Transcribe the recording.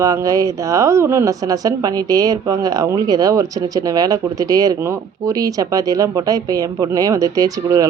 ஏதாவது ஒன்று நச நசன்னு பண்ணிகிட்டே இருப்பாங்க. அவங்களுக்கு ஏதாவது ஒரு சின்ன சின்ன வேலை கொடுத்துட்டே இருக்கணும். பூரி சப்பாத்தியெல்லாம் போட்டால் இப்போ என் பொண்ணே வந்து தேய்ச்சி கொடுக்குற.